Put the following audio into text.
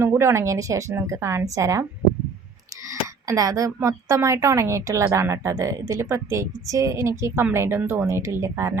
കൂടി ഉണങ്ങിയതിന് ശേഷം നിങ്ങൾക്ക് കാണിച്ചു തരാം. അതായത് മൊത്തമായിട്ട് ഉണങ്ങിയിട്ടുള്ളതാണ് കേട്ടോ അത്. ഇതിൽ പ്രത്യേകിച്ച് എനിക്ക് കംപ്ലൈന്റ് ഒന്നും തോന്നിയിട്ടില്ല. കാരണം.